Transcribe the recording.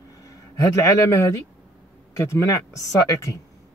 هاد العلامة هذه كتمنع السائقين.